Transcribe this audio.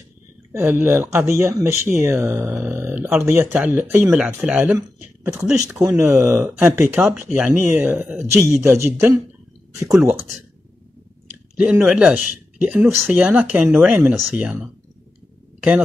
القضية ماشي الأرضية تاع أي ملعب في العالم ما تقدرش تكون impeccable، يعني جيدة جدا في كل وقت. لأنه علاش؟ لأنه في الصيانة كاين نوعين من الصيانة. كاين.